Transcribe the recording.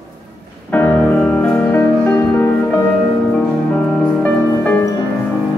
(no speech)